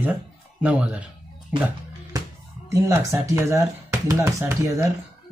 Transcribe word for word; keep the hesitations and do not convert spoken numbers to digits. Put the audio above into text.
नौ हजार। ल तिन लाख साठी हजार, तिन लाख साठी हजार।